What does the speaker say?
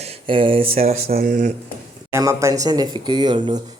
ക്ഷേമ പെൻഷൻ ലഭിക്കുകയുള്ളൂ.